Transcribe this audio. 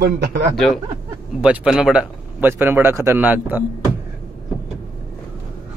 जो बचपन में बड़ा खतरनाक था।